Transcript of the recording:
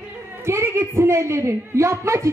Geri gitsin ellerin. Yapma.